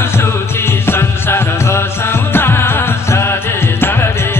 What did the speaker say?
सुखी संसार बसाउन। साझेदारी।